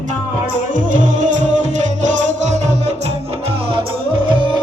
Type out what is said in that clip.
నాడు. ఎన్నో కలలు కన్నాడు.